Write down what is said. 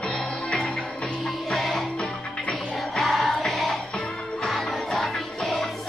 Read it, read about it. I'm a Duffy kid.